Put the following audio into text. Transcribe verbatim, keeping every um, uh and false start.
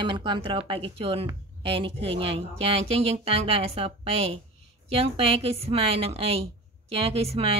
មិនគ្រប់គ្រងបេក្ខជន A នេះឃើញហើយចាអញ្ចឹងយើងតាំងដោយអក្សរ P អញ្ចឹង P គឺស្មើនឹងអីចាគឺស្មើ។